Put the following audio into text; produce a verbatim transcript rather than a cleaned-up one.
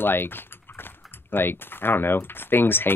like, like, I don't know, things hanging.